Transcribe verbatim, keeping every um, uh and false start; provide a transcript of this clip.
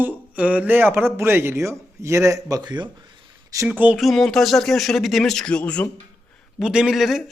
Bu e, L aparat buraya geliyor. Yere bakıyor. Şimdi koltuğu montajlarken şöyle bir demir çıkıyor uzun. Bu demirleri